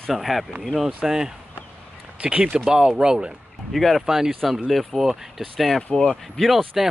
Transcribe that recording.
Something happen, you know what I'm saying? To keep the ball rolling. You got to find you something to live for, to stand for. If you don't stand